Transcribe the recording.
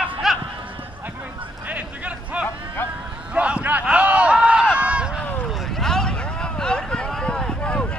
Hey, they're gonna hook. Out. Out.